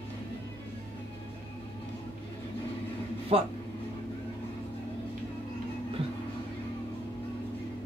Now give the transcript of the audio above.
Fuck.